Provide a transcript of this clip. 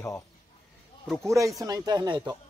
Ó. Procura isso na internet, ó.